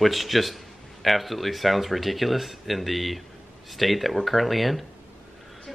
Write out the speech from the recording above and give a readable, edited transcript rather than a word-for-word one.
Which just absolutely sounds ridiculous in the state that we're currently in.